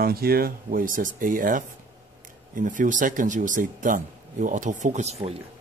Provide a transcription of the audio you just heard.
Down here where it says AF, in a few seconds you will say done. It will autofocus for you.